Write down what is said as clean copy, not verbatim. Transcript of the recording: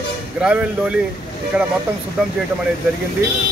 Gravel డోలి ఇక్కడ మొత్తం శుద్ధం చేయడం అనేది జరిగింది.